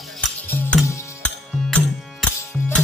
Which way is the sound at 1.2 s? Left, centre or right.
Centre.